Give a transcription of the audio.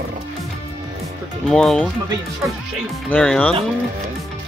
Moral. Larion.